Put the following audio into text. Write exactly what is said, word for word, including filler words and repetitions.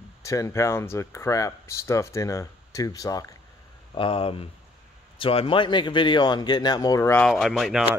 ten pounds of crap stuffed in a tube sock. Um, so I might make a video on getting that motor out. I might not.